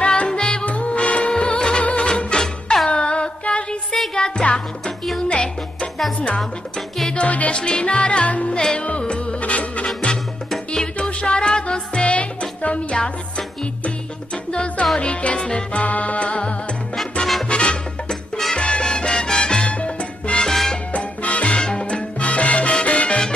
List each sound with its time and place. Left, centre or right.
0.0 s music: left
0.7 s music: left
7.2 s music: left
7.5 s music: left
8.5 s music: centre; by 9.8 s left
10.7 s music: left
15.8 s music: left
20.4 s salsa music: centre
20.9 s salsa music: left
21.5 s music: left
21.8 s salsa music: left